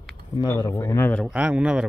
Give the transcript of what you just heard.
Una vergüenza.